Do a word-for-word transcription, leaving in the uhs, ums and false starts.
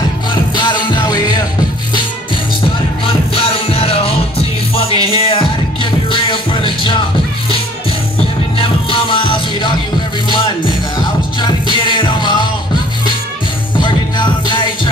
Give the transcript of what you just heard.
From the bottom, now we here. Started from the bottom, now the whole team fucking here. I done kept it real from the jump. Living at my mama house, we'd argue every month, nigga. I was trying to get it on my own. Working all night.